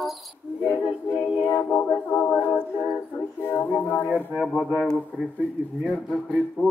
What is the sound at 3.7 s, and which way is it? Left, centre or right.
A capella, left.